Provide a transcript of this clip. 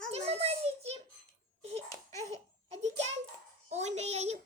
Tamam anneciğim. Hadi gel oynayayım.